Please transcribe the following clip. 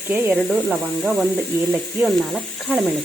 2 ಲವಂಗ, 1 ಏಲಕ್ಕಿ, ಒಂದು 4 ಕಾಳುಮೆಣಸು.